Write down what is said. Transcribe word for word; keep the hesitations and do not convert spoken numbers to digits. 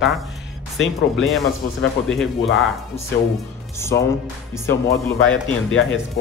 Tá? Sem problemas, você vai poder regular o seu som e seu módulo vai atender a resposta.